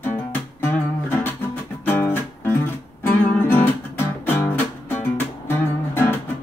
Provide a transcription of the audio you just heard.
(no speech)